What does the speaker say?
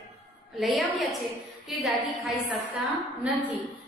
લઈ આવ્યા છે તે દાદી ખાઈ શકતા નથી.